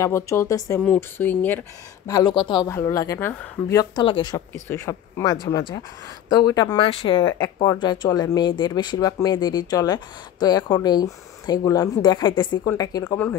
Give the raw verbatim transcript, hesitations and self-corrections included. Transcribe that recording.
যাবৎ চলতেছে মুড সুইংয়ের, ভালো কথাও ভালো লাগে না, বিরক্ত লাগে সব কিছুই সব মাঝে মাঝে। তো ওইটা মাসে এক পর্যায়ে চলে মেয়েদের, বেশিরভাগ মেয়েদেরই চলে। তো এখন এই এগুলো আমি দেখাইতেছি কোনটা কীরকম।